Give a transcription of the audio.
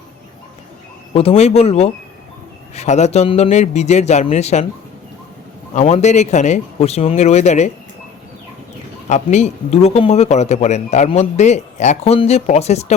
প্রথমেই বলবো, সাদা চন্দনের বীজের জার্মিনেশান আমাদের এখানে পশ্চিমবঙ্গের ওয়েদারে আপনি দুরকমভাবে করাতে পারেন। তার মধ্যে এখন যে প্রসেসটা